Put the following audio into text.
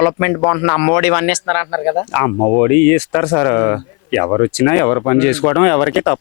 Development బాగుంటుంది, అమ్మఒడి ఇవన్నీ ఇస్తున్నారు అంటున్నారు కదా. అమ్మ ఒడి ఇస్తారు సార్. ఎవరు వచ్చినా ఎవరు పని చేసుకోవడం ఎవరికి తప్పు.